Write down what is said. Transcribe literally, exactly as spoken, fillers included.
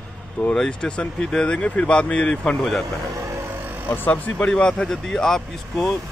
तो रजिस्ट्रेशन फ़ी दे देंगे, फिर बाद में ये रिफंड हो जाता है। और सबसे बड़ी बात है, यदि आप इसको।